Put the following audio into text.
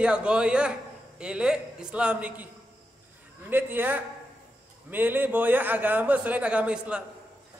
Yaq goyah eleq Islam niki. Ndeq yaq mele boyaq agame selain agame Islam.